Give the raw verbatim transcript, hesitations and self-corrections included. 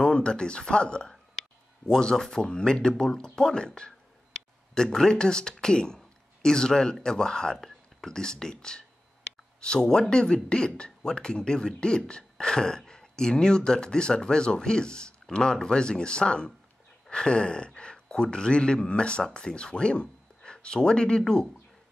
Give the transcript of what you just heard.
Known that his father was a formidable opponent, the greatest king Israel ever had to this date. So what David did, what King David did, he knew that this advisor of his, now advising his son, could really mess up things for him. So what did he do?